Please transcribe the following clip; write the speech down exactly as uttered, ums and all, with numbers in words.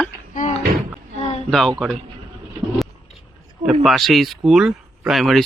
হ্যাঁ। দাও করে। পাশে স্কুল, প্রাইমারি।